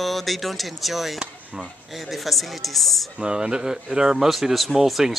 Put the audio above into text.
They don't enjoy the facilities. No, and it are mostly the small things.